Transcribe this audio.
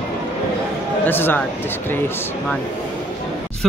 This is a disgrace, man. So